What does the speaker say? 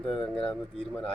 എങ്ങനെയാണെന്ന് തീരുമാനം.